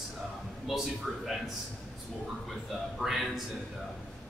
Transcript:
Mostly for events. So we'll work with brands and